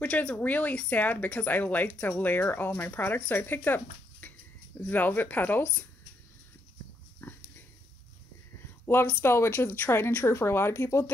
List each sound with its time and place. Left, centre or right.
0.0 s speech: centre
7.2 s pig: left
8.9 s speech: left